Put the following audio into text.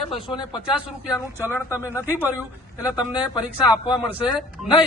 250 રૂપિયાનું ચલણ તમે નથી ભર્યું એટલે તમને પરીક્ષા આપવા મળશે નહીં.